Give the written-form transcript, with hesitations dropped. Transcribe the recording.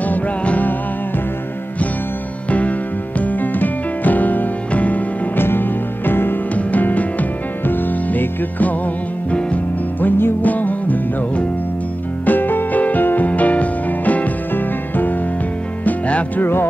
Alright. Make a call when you wanna know. After all.